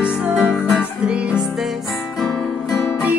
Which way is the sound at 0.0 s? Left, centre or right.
Centre.